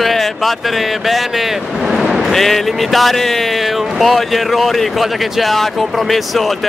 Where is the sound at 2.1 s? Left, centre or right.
Centre.